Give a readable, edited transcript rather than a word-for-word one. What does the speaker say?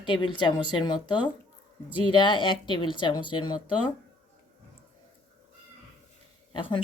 Table চামচের মতো, জিরা 1 টেবিল চামচের মতো। এখন